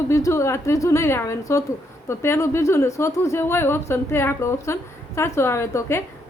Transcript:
બીજું, આ ત્રીજું નહીં આવે ને ચોથું. તો પહેલું, બીજું ને ચોથું જે હોય ઓપ્શન, તે આપણો ઓપ્શન સાચો આવે. તો કે.